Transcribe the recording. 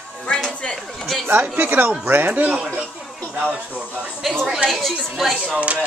Brandon said, I ain't picking on Brandon. She was playing.